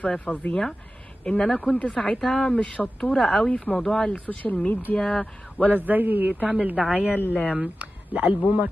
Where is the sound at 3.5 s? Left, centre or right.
Left.